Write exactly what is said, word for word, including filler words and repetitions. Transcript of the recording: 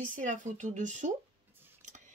Ici la photo dessous.